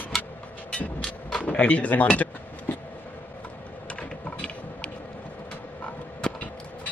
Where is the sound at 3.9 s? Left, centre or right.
Left.